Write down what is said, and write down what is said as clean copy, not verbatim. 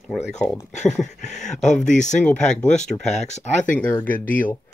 What are they called? Of these single pack blister packs. I think they're a good deal.